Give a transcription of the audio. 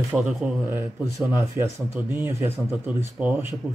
Falta posicionar a fiação todinha, a fiação está toda exposta.